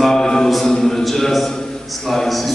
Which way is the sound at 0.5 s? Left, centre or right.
Centre.